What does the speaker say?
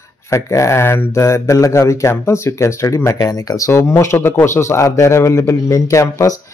And the Belagavi campus, you can study mechanical. So most of the courses are there available in main campus.